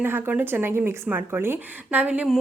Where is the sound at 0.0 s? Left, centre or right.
Right.